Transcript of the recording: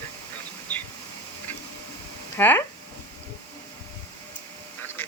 হ্যাঁ।